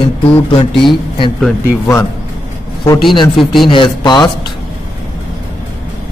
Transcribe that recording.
In 2, 20 and 21. 14 and 15 has passed.